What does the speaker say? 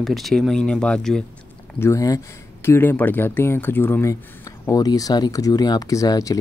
फिर 6 महीने बाद जो हैं कीड़े पड़ जाते हैं खजूरों में और ये सारी खजूरें आपकी ज़ाया चली।